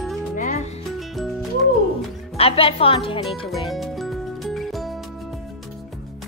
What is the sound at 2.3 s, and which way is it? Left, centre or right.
Speech, left.